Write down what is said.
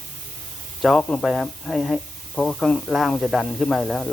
จอกลงไปครับให้เพราะว่าข้างล่างมันจะดันขึ้นมาแล้ว